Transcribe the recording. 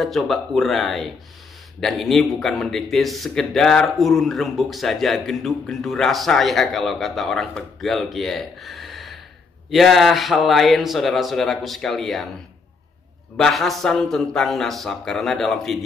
Coba urai. Dan ini bukan mendikte sekedar urun rembuk saja, gendu-gendu rasa ya kalau kata orang Tegal kia. Ya, hal lain saudara-saudaraku sekalian, bahasan tentang nasab, karena dalam video